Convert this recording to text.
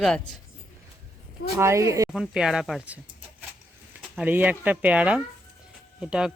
গাছ। আর এখন পেয়ারা পারছে। আর এই একটা পেয়ারা, এটা।